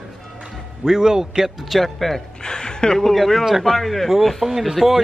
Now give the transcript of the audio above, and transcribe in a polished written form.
We will get the check back. We will get the check back. Find it. We will find it for